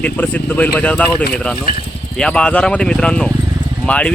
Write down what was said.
प्रसिद्ध बैल बाजार दाखवतोय मित्रांनो. या बाजारामध्ये मित्रांनो माळवी.